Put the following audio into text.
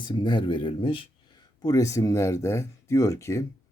Resimler verilmiş. Bu resimlerde diyor ki